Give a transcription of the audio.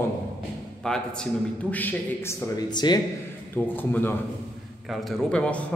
Badezimmer mit Dusche, extra WC. Da kann man noch Garderobe machen.